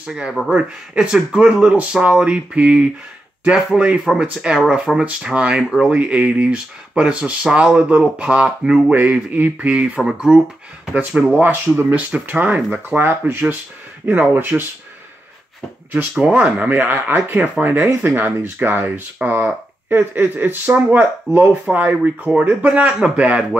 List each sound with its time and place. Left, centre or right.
0.0 s speech: centre
4.0 s speech: centre
8.9 s speech: right
11.3 s speech: right
15.9 s speech: right